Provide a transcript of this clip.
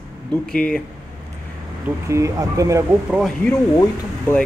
Do que a câmera GoPro Hero 8 Black.